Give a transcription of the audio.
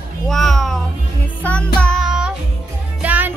Wow, ini sambal dan